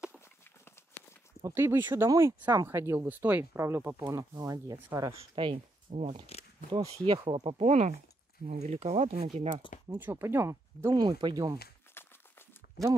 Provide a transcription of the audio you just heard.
Вот ты бы еще домой сам ходил бы. Стой, правлю попону. Молодец, хорошо, стои. Вот. То съехала попона. Ну, великовато на тебя. Ну что, пойдем. Домой пойдем. Домой.